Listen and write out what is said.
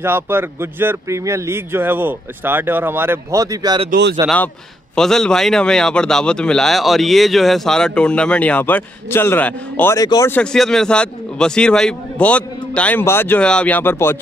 जहाँ पर Gujjar premiere league जो है वो स्टार्ट है और हमारे बहुत ही प्यारे दोस्त जनाब फजल भाई ने हमें यहाँ पर दावत मिला है और ये जो है सारा टूर्नामेंट यहाँ पर चल रहा है। और एक और शख्सियत मेरे साथ बसीर भाई, बहुत टाइम बाद जो है आप यहाँ पर पहुँचे।